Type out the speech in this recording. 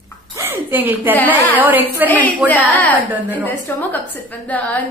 எங்களுக்கு தெரியல, ஏதோ ஒரு எக்ஸ்பெரிமெண்ட் போட்டு ஆட் பண்ணிட்டு வந்துடுறோம். இந்த ஸ்டொமக் அப்செட் வந்தா.